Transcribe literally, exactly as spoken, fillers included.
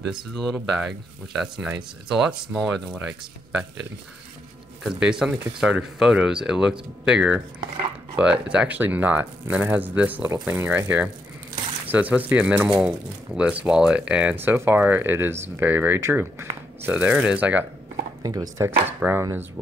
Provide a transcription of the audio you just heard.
This is a little bag, which that's nice. It's a lot smaller than what I expected, because based on the Kickstarter photos, it looked bigger, but it's actually not. And then it has this little thingy right here. So it's supposed to be a minimalist wallet, and so far it is very, very true. So there it is. I got, I think it was Texas Brown as well.